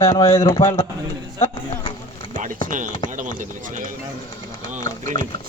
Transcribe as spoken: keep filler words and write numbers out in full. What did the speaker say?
ఎనభై ఐదు రూపాయలు. ఆడిచ్చిన మేడం వాళ్ళ దగ్గర ఇచ్చిన గ్రీనింగ్.